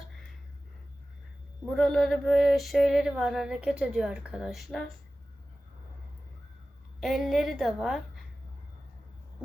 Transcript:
Buraları böyle şeyleri var, hareket ediyor arkadaşlar. Elleri de var.